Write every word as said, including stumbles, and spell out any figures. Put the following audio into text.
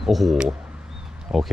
โอ้โห โอเค